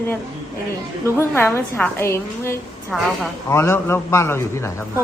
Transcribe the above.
เนี่ยไอ้นี่หนูเพิ่งมาเมื่อเช้าเองเมื่อเช้าค่ะ อ๋อแล้วบ้านเราอยู่ที่ไหนครับ